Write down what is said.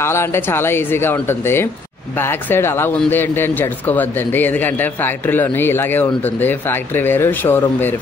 చాలా అంటే చాలా ఈజీగా ఉంటుంది. బ్యాక్ సైడ్ అలా ఉంది అంటే అని జడుచుకోవద్దండి, ఎందుకంటే ఫ్యాక్టరీలోని ఇలాగే ఉంటుంది. ఫ్యాక్టరీ వేరు, షోరూమ్ వేరు.